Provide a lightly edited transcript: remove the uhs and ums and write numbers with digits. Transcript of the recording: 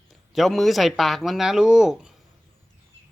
อย่าเอามือใส่ปากมันนะลูก